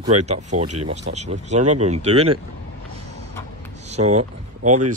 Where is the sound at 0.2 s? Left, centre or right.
Right.